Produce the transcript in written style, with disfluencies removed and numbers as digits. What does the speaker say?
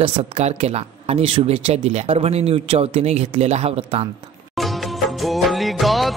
सत्कार केला आणि शुभेच्छा दिल्या. परभणी न्यूजच्या वतीने घेतलेला हा वृत्तांत. बोली.